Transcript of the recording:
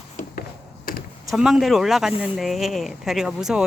전망대로 올라갔는데 별이가 무서워.